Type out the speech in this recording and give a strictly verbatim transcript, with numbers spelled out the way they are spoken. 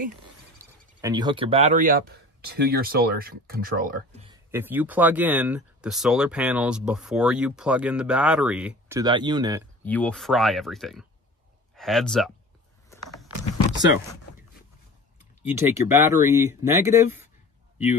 And you hook your battery up to your solar controller. If you plug in the solar panels before you plug in the battery to that unit, you will fry everything. Heads up. So you take your battery negative, you